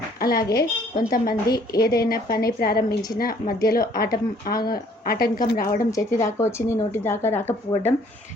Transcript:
అలాగే కొంతమంది ఏదైనా పని ప్రారంభించిన మధ్యలో ఆటంకం రావడం, చేతి దాకా వచ్చింది నోటి దాకా రాకపోవడం.